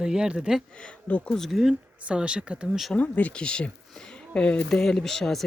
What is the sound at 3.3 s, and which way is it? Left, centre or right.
Speech, left.